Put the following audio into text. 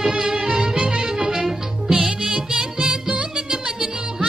तेरे जैसे दूध के मजनू।